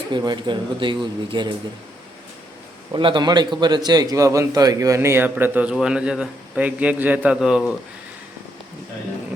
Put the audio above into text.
Experiment કરીને બધું એવું જ હોય ઘેરે ઘેરે. ઓલા તો મળે ખબર જ છે કેવા બનતા હોય કેવા નહીં. આપણે તો જોવા ન જતા, પછી એક જતા તો.